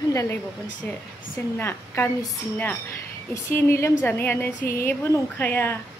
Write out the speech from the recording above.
होनलायलायबावगोनसो जोंना गामि सिंना एसे एनै लोमजानायानो जेबो नंखाया।